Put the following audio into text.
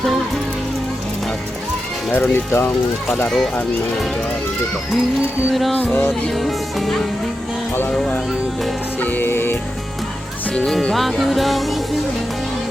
At mayroon ditong palaruan, mga idol, dito. So dito palaruan dito si Nini.